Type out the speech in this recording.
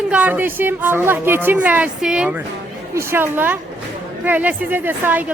Kardeşim, Allah geçim versin. Amin. İnşallah. Böyle size de saygı.